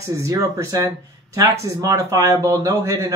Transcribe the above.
Is 0%, tax is modifiable, no hidden